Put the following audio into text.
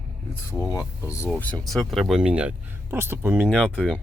Від слова зовсім. Це треба міняти. Просто поміняти.